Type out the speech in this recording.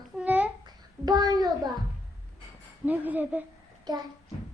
Ne? Banyoda. Ne güzel be. Gel.